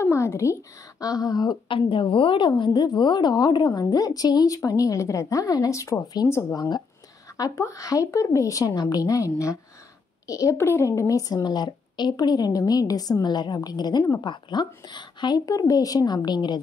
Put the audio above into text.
மாதிரி அந்த வேர்டை வந்து வேர்டு ஆர்டரை வந்து சேஞ்ச் பண்ணி எழுதுறது தான் அனஸ்ட்ரோஃபின்னு சொல்லுவாங்க. அப்போ ஹைப்பர்பேஷன் அப்படின்னா என்ன, எப்படி ரெண்டுமே சிமிலர், எப்படி ரெண்டுமே டிசிமிலர் அப்படிங்கிறத நம்ம பார்க்கலாம். ஹைப்பர்பேஷன் அப்படிங்கிறது.